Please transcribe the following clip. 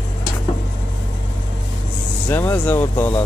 Zamaza o'rtoqlar.